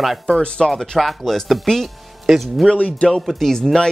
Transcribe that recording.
When I first saw the track list, the beat is really dope with these nice